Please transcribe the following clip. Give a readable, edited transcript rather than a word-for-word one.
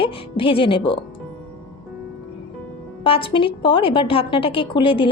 ভেজে নেব। 5 মিনিট পর এবার ঢাকনাটাকে খুলে দিলাম।